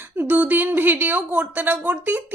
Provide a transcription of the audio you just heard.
দুদিন ভিডিও করতে না করতেই।